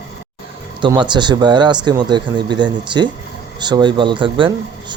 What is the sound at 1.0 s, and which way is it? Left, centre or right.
Speech, centre.